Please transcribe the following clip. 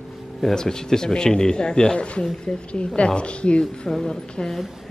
Yeah, this is what you need. $14.50. That's cute for a little kid.